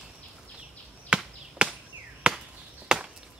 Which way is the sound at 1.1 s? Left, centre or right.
Right.